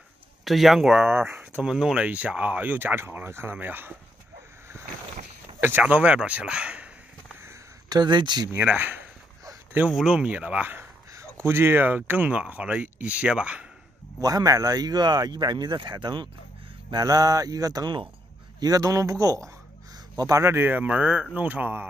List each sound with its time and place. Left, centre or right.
0.5 s speech: centre
1.1 s speech: right
1.6 s speech: centre
2.0 s speech: right
5.6 s speech: right
5.9 s speech: centre
7.9 s speech: right
8.5 s speech: right
9.8 s speech: centre
14.2 s speech: right
16.9 s speech: right
20.4 s speech: right